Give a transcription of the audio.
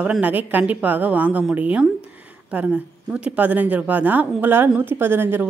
நகை கண்டிப்பாக வாங்க முடியும். பாருங்கள், 115 ரூபா தான். உங்களால் 115 ரூபா.